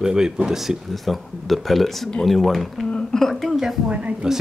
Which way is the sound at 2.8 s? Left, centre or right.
Centre.